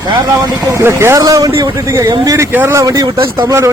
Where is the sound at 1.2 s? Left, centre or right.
Right.